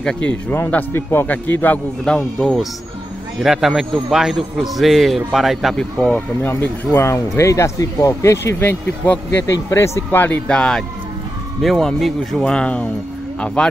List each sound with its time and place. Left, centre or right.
0.0 s speech: centre
0.9 s speech: left
2.0 s speech: centre
3.3 s a man's voice: centre
5.8 s speech: centre
6.5 s speech: left
8.5 s speech: left
9.7 s speech: left
10.1 s speech: left
10.5 s speech: centre
11.6 s speech: centre